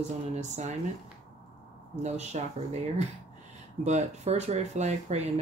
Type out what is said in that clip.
Was on an assignment. No shocker there. But first red flag, pray and